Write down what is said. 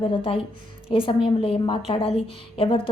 పెరుగుతాయి. ఏ సమయంలో ఏం మాట్లాడాలి, ఎవరితో